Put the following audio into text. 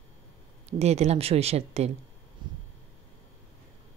দিয়ে দিলাম সরিষার তেল।